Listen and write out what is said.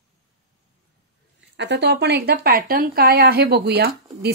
आता तो आपण एकदा पॅटर्न काय आहे बघूया.